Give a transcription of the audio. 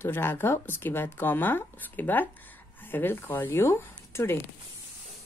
तो राघव, उसके बाद कॉमा, उसके बाद I will call you today.